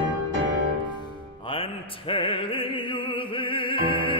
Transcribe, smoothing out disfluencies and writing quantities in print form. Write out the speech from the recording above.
I'm telling you this.